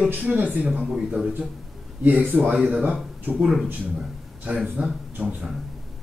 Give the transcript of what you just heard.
추려낼 수 있는 방법이 있다고 그랬죠? 이 x, y에다가 조건을 붙이는 거야. 자연수나 정수라는.